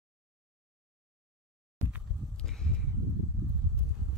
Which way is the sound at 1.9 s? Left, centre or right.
Centre.